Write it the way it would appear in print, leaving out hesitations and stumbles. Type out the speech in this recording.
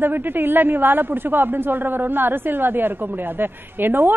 அதை விட்டுட்டு இல்ல நீ வேலை பிடிச்சிக்கோ அப்படின்னு சொல்றவர் ஒன்றும் அரசியல்வாதியா இருக்க முடியாது. என்னவோ.